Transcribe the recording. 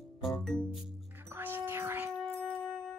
かっこ教えてよ、これ。